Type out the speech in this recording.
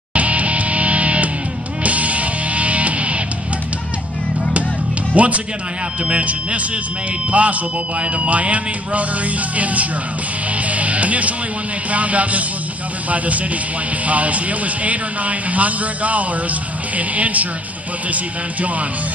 Once again, I have to mention, this is made possible by the Miami Rotary's insurance. Initially, when they found out this wasn't covered by the city's blanket policy, it was $800 or $900 in insurance to put this event on.